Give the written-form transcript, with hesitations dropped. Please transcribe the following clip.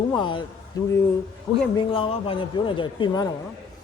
မှာလူတွေကိုဟုတ်ကဲ့မင်္ဂလာပါဘာညာပြောနေကြပြင်ပန်းတာပါနော်။